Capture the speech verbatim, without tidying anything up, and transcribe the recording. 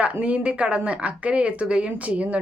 നീന്തിക്കടന്ന് അക്കരെ എത്തുകയും ചെയ്യുന്നുണ്ട്.